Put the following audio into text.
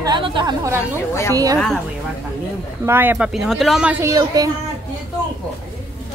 No te vas a mejorar nunca. Sí, voy a llevar también. Vaya, papi, nosotros lo vamos a seguir a usted.